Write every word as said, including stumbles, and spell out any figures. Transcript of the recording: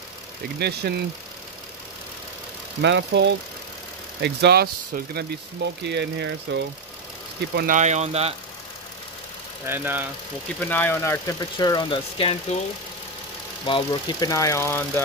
Ignition manifold, exhaust, so it's gonna be smoky in here, so just keep an eye on that. And uh, we'll keep an eye on our temperature on the scan tool while we're keeping an eye on the